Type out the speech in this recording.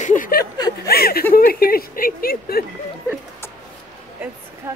It's